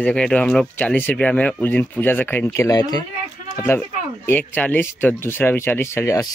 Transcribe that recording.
देखो ये तो हम लोग 40 रुपया में उस दिन पूजा से खरीद के लाए थे, मतलब एक 40 तो दूसरा भी 40, 40 80।